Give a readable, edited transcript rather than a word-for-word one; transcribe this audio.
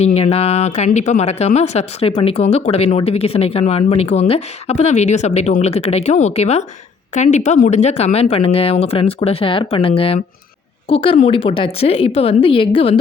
இருந்தீங்கன்னா கண்டிப்பாக மறக்காமல் சப்ஸ்கிரைப் பண்ணிக்கோங்க. கூடவே notification icon on பண்ணிக்கோங்க. அப்போ தான் வீடியோஸ் அப்டேட் உங்களுக்கு கிடைக்கும். ஓகேவா? கண்டிப்பாக முடிஞ்சால் கமெண்ட் பண்ணுங்கள், உங்கள் ஃப்ரெண்ட்ஸ் கூட ஷேர் பண்ணுங்கள். குக்கர் மூடி போட்டாச்சு. இப்போ வந்து எக்கு வந்து